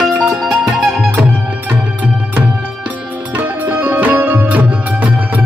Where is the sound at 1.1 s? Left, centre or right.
Right.